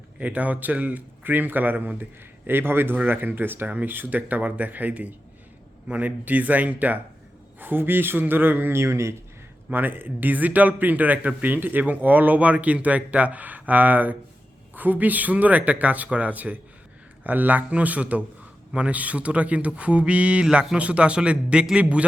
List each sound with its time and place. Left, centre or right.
0.2 s speech: right
1.2 s speech: right
2.5 s a man's voice: right
7.6 s a man's voice: right
9.7 s speech: right